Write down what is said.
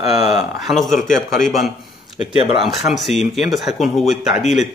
حنصدر كتاب قريبا، كتاب رقم 5 يمكن، بس حيكون هو التعديل.